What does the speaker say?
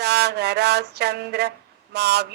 सागराश्चन्द्र।